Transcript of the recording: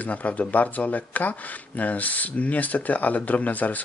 Jest naprawdę bardzo lekka. Niestety, ale drobne zarysy.